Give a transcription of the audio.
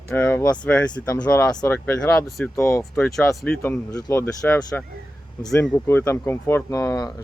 В Лас-Вегасі там жара 45 градусів, то в той час літом житло дешевше. Взимку, коли там комфортно,